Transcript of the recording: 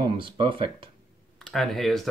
Ohms, perfect. And here's the